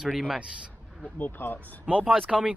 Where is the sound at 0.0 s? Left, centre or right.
Centre.